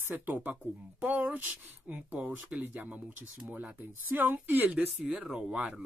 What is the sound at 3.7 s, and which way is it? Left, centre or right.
Speech, right.